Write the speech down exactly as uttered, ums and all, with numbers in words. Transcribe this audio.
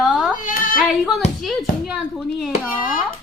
야, 이거는 제일 중요한 돈이에요.